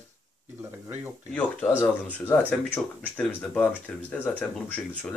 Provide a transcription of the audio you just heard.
Yıllara göre yoktu. Yani. Yoktu, azaldığını söylüyor. Zaten birçok müşterimiz de, bağ müşterimiz de zaten bunu bu şekilde söyler.